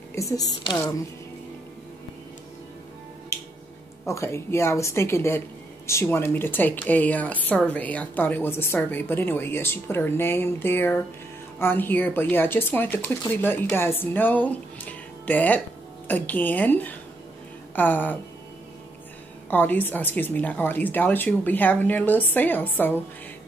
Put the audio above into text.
Is this, okay, yeah, I was thinking that she wanted me to take a survey. I thought it was a survey, but anyway, yeah, she put her name there on here. But yeah, I just wanted to quickly let you guys know that, again, Aldi's, excuse me, not Aldi's, Dollar Tree will be having their little sale. So